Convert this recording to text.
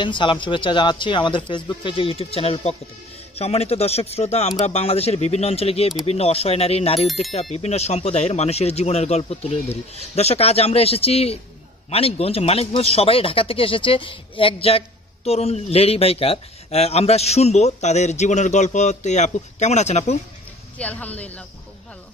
সালাম শুভেচ্ছা জানাচ্ছি আমাদের ফেসবুক পেজ ও ইউটিউব চ্যানেলের পক্ষ থেকে। সম্মানিত দর্শক শ্রোতা, আমরা বাংলাদেশের বিভিন্ন অঞ্চলে গিয়ে বিভিন্ন অসহায় নারী, নারী উদ্যোক্তা, বিভিন্ন সম্প্রদায়ের মানুষের জীবনের গল্প তুলে ধরি। দর্শক, আজ আমরা এসেছি মানিকগঞ্জ। মানিকগঞ্জ সবাই ঢাকা থেকে এসেছে এক ঝাঁক তরুণ লেডি বাইকার। আমরা শুনবো তাদের জীবনের গল্প। তো আপু কেমন আছেন আপু? জি আলহামদুলিল্লাহ, খুব ভালো।